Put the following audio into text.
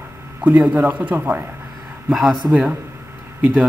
كلية إدارة اقتصاد چوار فرعية. محاسبة.